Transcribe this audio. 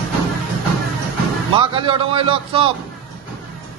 মা Kali automobile workshop.